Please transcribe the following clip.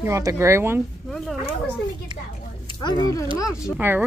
You want the gray one? No, I was gonna get that one. I need enough. All right, we're